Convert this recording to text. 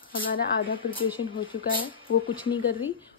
हमारा आधा प्रिपरेशन हो चुका है, वो कुछ नहीं कर रही।